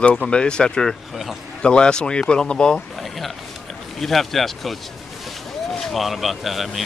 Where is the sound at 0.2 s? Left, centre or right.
Centre.